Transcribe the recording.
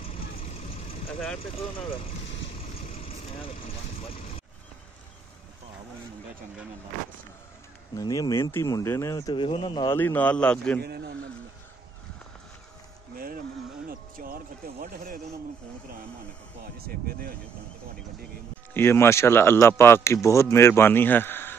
Side ते करो ना। नहीं, मेहनती मुंडे ने ते वेखो ना, नाल ही नाल लग गए। मेरे उन्हें चार खत्ते वड्ढ खड़े ते उन्हें मैनूं फोन कराया मन के भाजी सेबे दे हजे कणक तुहाडी वड्ढी गई। ये माशाल्लाह अल्लाह पाक की बहुत मेहरबानी है।